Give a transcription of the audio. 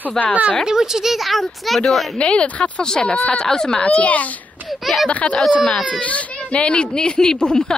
Water. Mam, dan moet je dit aantrekken. Waardoor, nee, dat gaat vanzelf. Gaat automatisch. Ja, dat gaat automatisch. Nee, niet boemen.